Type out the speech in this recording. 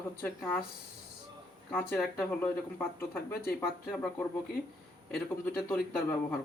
হচ্ছে কাঁচের একটা হলো এরকম পাত্র থাকবে, যেই পাত্রে আমরা করব কি এরকম দুটো তড়িৎদ্বার ব্যবহার।